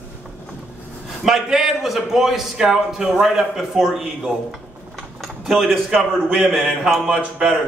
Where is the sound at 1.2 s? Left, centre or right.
Centre.